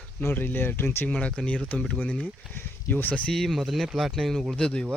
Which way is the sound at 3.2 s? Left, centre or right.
Centre.